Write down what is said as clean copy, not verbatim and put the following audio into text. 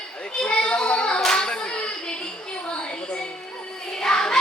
ഇഹലോകവാസം വെടിഞ്ഞു മാരീചൻ.